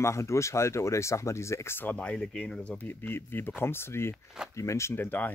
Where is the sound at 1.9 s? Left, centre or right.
Centre.